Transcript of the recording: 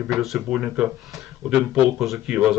Біля Цибульника один полк козаків, а за